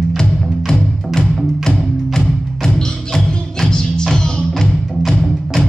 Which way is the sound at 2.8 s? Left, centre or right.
Centre.